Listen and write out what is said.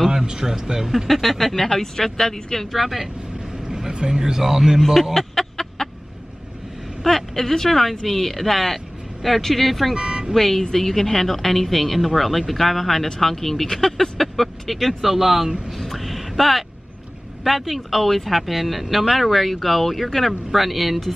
I'm stressed out. Now he's stressed out, he's gonna drop it. My fingers all nimble. But it just reminds me that there are two different ways that you can handle anything in the world. Like the guy behind us honking because we're taking so long. But bad things always happen. No matter where you go, you're gonna run into